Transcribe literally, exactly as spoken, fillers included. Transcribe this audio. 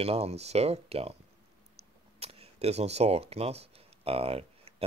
Ansökan. Det som saknas är.